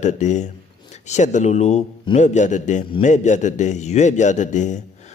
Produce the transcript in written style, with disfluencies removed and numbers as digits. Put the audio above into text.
တတ်တယ်ရှက်တလို့လို့နွဲ့ပြတတ်တယ်မဲ့ပြတတ်တယ်ရွဲ့ပြတတ်တယ်။